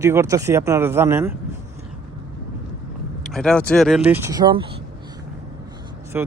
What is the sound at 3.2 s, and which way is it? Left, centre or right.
Speech, centre.